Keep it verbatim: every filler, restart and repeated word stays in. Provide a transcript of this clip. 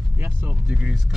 Yeah, so degrees.